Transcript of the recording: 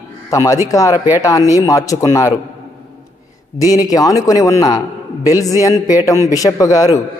తమ అధికార పీఠాన్ని మార్చుకున్నారు. దీనికి ఆనుకుని ఉన్న బెల్జియన్ పీఠం బిషప్ గారు.